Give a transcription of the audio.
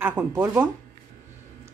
Ajo en polvo.